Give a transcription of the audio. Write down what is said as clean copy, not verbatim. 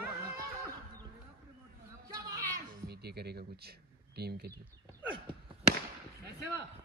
तो उम्मीद ये करेगा कुछ टीम के लिए।